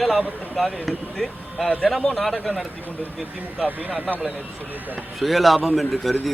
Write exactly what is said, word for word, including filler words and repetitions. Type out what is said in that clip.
லாபத்திற்காக எதிர்த்து அஹ், தினமும் நாடகம் நடத்தி கொண்டிருக்கு திமுக அப்படின்னு அண்ணாமலை நேற்று சொல்லியிருக்காரு. சுயலாபம் என்று கருதி.